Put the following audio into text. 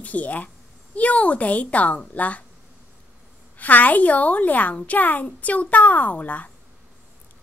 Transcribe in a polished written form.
铁，又得等了。还有两站就到了。